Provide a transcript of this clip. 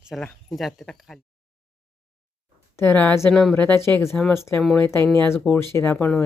चला, जाते आता खाली. तर आज नम्रताची एक्झाम असल्यामुळे त्यांनी आज गोड शिरा बनवला.